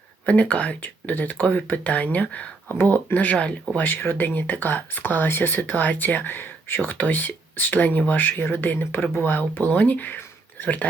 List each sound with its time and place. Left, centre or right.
0.3 s speech: left
3.8 s speech: left